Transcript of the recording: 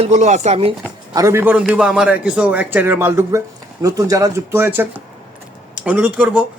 গুলো আছে, আমি আরও বিবরণ দিব। আমার কিছু এক চারের মাল ঢুকবে। নতুন যারা যুক্ত হয়েছেন অনুরোধ করব।